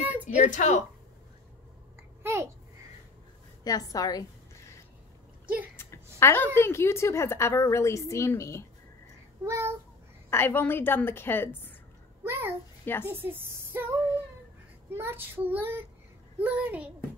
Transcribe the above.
Your toe. Hey. Yes, sorry. Yeah. I don't think YouTube has ever really seen me. Well, I've only done the kids. Well, yes. This is so much learning.